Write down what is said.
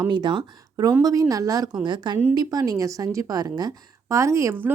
தான். ரொம்பவே நல்லா இருக்குங்க. கண்டிப்பாக நீங்கள் செஞ்சு பாருங்கள். பாருங்கள் எவ்வளோ.